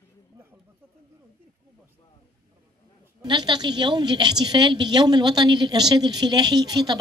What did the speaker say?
نلتقي اليوم للاحتفال باليوم الوطني للإرشاد الفلاحي في.